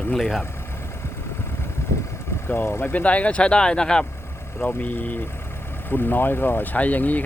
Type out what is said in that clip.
เลยครับ ก็ไม่เป็นไรก็ใช้ได้นะครับ เรามี ทุนน้อยก็ใช้อย่างนี้